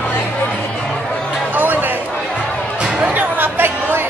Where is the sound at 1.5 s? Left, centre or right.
Right.